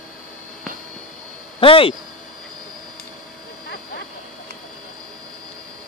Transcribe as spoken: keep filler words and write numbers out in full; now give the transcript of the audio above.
Hey!